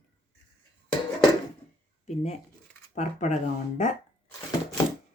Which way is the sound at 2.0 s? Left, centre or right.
Left.